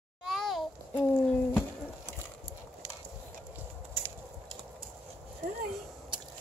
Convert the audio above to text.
Hi.